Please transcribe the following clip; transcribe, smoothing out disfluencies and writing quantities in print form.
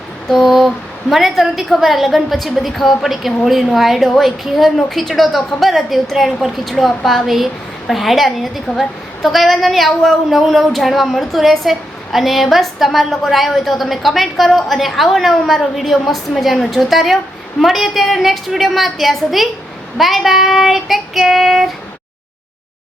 તો મને તો નથી ખબર, આ લગ્ન પછી બધી ખબર પડી કે હોળીનો હાયડો હોય. ખીહરનો ખીચડો તો ખબર હતી, ઉત્તરાયણ ઉપર ખીચડો આપવા આવે એ, પણ હાયડાની નથી ખબર. તો કંઈ વાંધો નહીં, આવું આવું નવું નવું જાણવા મળતું રહેશે. અને બસ તમારા લોકો રાય હોય તો તમે કમેન્ટ કરો અને આવો નવો મારો વિડીયો મસ્ત મજાનો જોતા રહ્યો. મળીએ ત્યારે નેક્સ્ટ વિડીયોમાં, ત્યાં સુધી bye bye, take care.